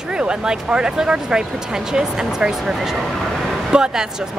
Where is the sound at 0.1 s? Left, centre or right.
Centre.